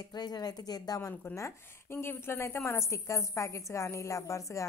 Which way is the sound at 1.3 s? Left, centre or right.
Left.